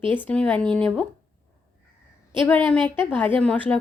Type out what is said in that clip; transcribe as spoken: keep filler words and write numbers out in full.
Paste আমি বানিয়ে নেব। এবারে আমি একটা ভাজা মশলা।